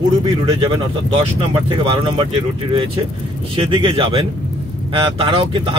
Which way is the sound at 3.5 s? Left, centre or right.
Right.